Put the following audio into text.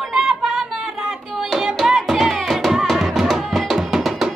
बुढ़ापा में रातों ये बचेड़ा।